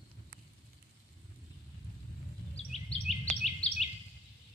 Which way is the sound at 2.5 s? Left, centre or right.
Left.